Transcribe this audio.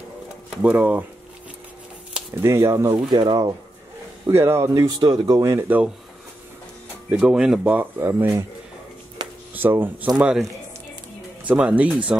But and then y'all know we got all new stuff to go in it though. To go in the box. I mean, so somebody needs some.